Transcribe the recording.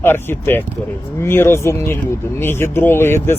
Архітектори, ні розумні люди, ні гідрологи.